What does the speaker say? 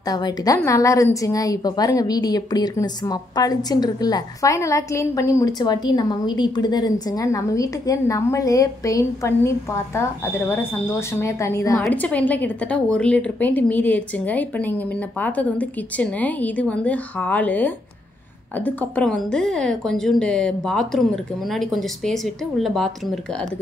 வாட்டி தான் நல்லா இருந்துச்சுங்க. இப்போ பாருங்கள் வீடு எப்படி இருக்குன்னு சும்மா பளிச்சுன்னு இருக்குல்ல. ஃபைனலாக க்ளீன் பண்ணி முடிச்ச வாட்டி நம்ம வீடு இப்படி தான் இருந்துச்சுங்க. நம்ம வீட்டுக்கு நம்மளே பெயிண்ட் பண்ணி பார்த்தா அதில் வர சந்தோஷமே தனி தான். அடித்த பெயிண்டில் கிட்டத்தட்ட 1 லிட்டர் பெயிண்ட் மீதி ஆயிடுச்சுங்க. இப்போ நீங்கள் முன்ன பார்த்தது வந்து கிச்சனு, இது வந்து ஹாலு. அதுக்கப்புறம் வந்து கொஞ்சோண்டு பாத்ரூம் இருக்குது. முன்னாடி கொஞ்சம் ஸ்பேஸ் விட்டு உள்ளே பாத்ரூம் இருக்குது. அதுக்கு.